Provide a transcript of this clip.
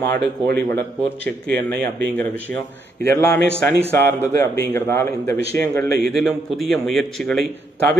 மாடு, கோழி வளர்ப்போர், செக்கு எண்ணெய் அப்படிங்கிற விஷயம் இது எல்லாமே சனி சார்ந்தது அப்படிங்கிறதால இந்த விஷயங்கள்ல எதிலும் புதிய முயற்சிகளை தவிர.